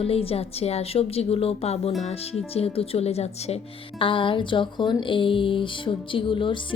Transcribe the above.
চলেই যাচ্ছে, আর সবজিগুলো পাবো না, শীত যেহেতু চলে যাচ্ছে। আর যখন এই সবজিগুলোর